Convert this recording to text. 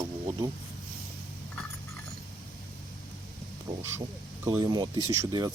Воду. Прошу. Клеймо 1900.